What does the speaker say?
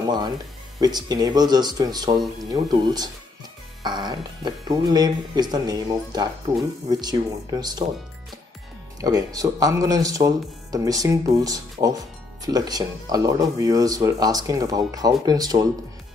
Command which enables us to install new tools, and the tool name is the name of that tool which you want to install. Okay, so I'm gonna install the missing tools of Fluxion. A lot of viewers were asking about how to install